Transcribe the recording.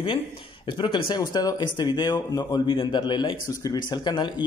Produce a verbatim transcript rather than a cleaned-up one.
Bien, espero que les haya gustado este video. No olviden darle like, suscribirse al canal y